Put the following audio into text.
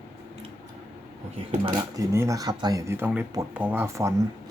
โอเคขึ้นมาแล้วทีนี้นะครับสาเหตุที่ต้องได้ปลดเพราะว่าฟอนต์